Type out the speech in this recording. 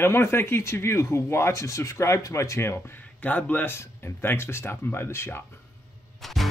And I want to thank each of you who watch and subscribe to my channel. God bless, and thanks for stopping by the shop.